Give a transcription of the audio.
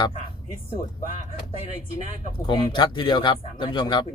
ค่ะพิสูจน์ว่าไตรจีน่ากระปุก คมชัดทีเดียวครับท่านผู้ชมครับ